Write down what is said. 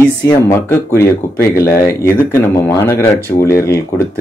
ஈஸியாக மக்கக்கூடிய குப்பைகளை எதுக்கு நம்ம மாநகராட்சி ஊழியர்கள் கொடுத்து?